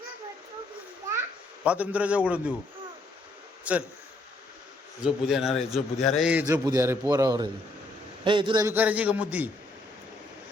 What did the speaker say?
Bathroom दरवाजा उघडून देऊ. चल, झोपू द्या ना रे, झोपू द्या रे, झोपू द्या रे पोरावर रे. हे, तुला बी करायची का मुद्दी?